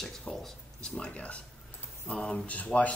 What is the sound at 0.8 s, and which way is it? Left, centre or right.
Speech, left.